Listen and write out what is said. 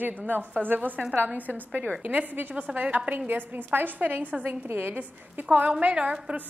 Não, fazer você entrar no ensino superior. E nesse vídeo você vai aprender as principais diferenças entre eles e qual é o melhor para o